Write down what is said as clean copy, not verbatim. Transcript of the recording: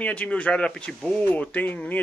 Linha de 1000 jardas da Pitbull, tem linha